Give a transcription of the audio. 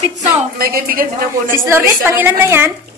Pitso. May kaibigan din ako. Si Lourdes, pangilan na yan?